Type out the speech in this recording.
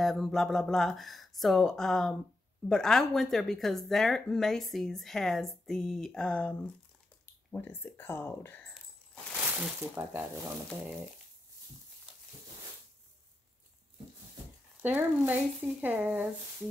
And blah, blah, blah. So, but I went there because their Macy's has the, what is it called? Let me see if I got it on the bag. Their Macy has